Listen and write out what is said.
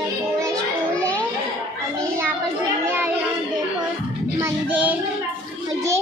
पूरा स्कूल है और मैं यहाँ पर घूमने आई हूँ। देखो मंदिर और ये।